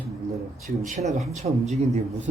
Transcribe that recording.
분들은 지금 신화가 한참 움직인데 무슨.